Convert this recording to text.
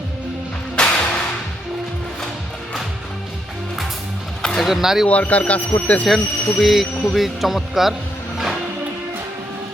একজন নারী ওয়ার্কার কাজ করতেছেন, খুবই খুবই চমৎকার।